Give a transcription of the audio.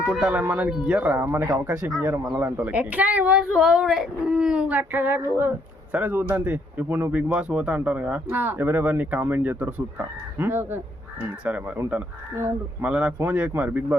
అనుకుంటా మనకి ఇయ్యర్రా, మనకి అవకాశం ఇయ్యరు మనలాంటి వాళ్ళకి. ఎట్లా పోవుడే అట్లా కాదు. సరే చూద్దాం తీ. ఇప్పుడు నువ్వు బిగ్ బాస్ పోతా అంటారుగా, ఎవరెవరిని కామెంట్ చేస్తారో చూస్తా. ఓకే. సరే మరి ఉంటాను. ఉండు. మళ్ళీ నాకు ఫోన్ చేయకు మరి బిగ్ బాస్.